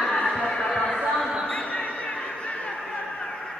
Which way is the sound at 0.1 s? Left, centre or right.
Left.